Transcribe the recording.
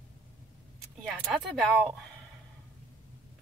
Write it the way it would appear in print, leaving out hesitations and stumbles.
Yeah, that's about